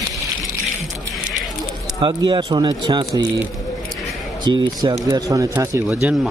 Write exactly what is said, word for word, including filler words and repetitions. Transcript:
અગિયારસો ને છ્યાસી જી વીસ છે, અગિયારસો ને છ્યાસી વજનમાં.